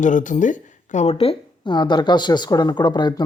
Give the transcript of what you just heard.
జరుగుతుంది. కాబట్టి దరఖాస్తు చేసుకోవడానికి కూడా ప్రయత్నం.